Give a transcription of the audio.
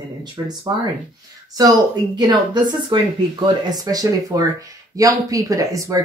And transpiring. So, you know, this is going to be good, especially for young people that is working.